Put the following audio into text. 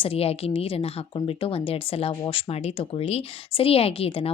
ಸರಿಯಾಗಿ ನೀರನ್ನು ಹಾಕ್ಕೊಂಡ್ಬಿಟ್ಟು ಒಂದೆರಡು ಸಲ ವಾಶ್ ಮಾಡಿ ತಗೊಳ್ಳಿ. ಸರಿಯಾಗಿ ಇದನ್ನು.